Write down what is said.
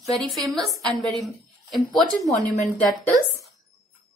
Very famous and very important monument, that is